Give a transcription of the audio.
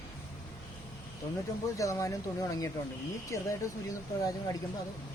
99% തുണി ഉണങ്ങിയിട്ടുണ്ട്. ഇനി ചെറുതായിട്ട് സൂര്യപ്രകാശം അടിക്കുമ്പോൾ അത്.